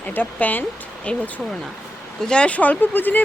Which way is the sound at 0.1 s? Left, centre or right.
Left.